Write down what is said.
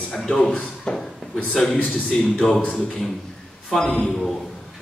And dogs, we're so used to seeing dogs looking funny or